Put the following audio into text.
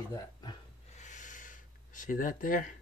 See that? See that there?